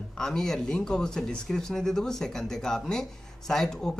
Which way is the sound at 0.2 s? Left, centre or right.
Centre.